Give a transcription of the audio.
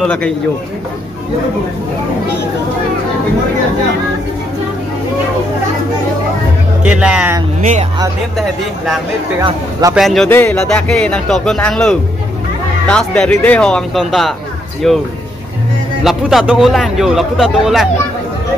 Lake yo. Kelang me adim ta hedi, langmepik ah. Lapen jo de, ladak ke nangtokdun anglo. Tas dari de ho angton ta. Yo. Lapu ta do-olang yo, lapu ta do-olang.